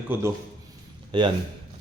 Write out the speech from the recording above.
Likod oh. Ayan.